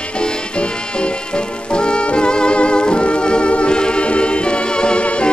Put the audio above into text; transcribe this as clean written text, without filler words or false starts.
(no speech)